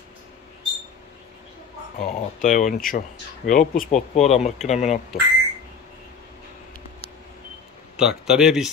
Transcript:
No, to je ončo. Vyloupu spod plot a mrkneme na to. Tak, tady je.